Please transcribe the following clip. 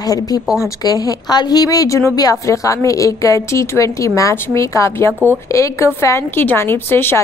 भी पहुंच गए हैं। हाल ही में जनूबी अफ्रीका में एक T20 match में काव्या को एक फैन की जानिब से।